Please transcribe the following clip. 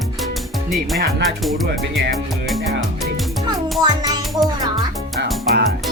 นี่ไม่หันหน้าโชว์ด้วยเป็นไงมืออ้าวเด็ก มังกรในกูเหรอ อ้าวไป